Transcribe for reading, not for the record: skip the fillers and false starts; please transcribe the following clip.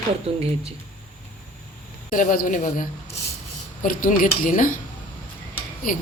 परतून घ्यायची. दुसऱ्या बाजूने बघा, परतून घेतली ना. एक.